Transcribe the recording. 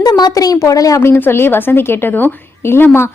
மாத்திரையும் போடலை அப்படின்னு சொல்லி வசந்தி கேட்டதும், இல்லம்மா.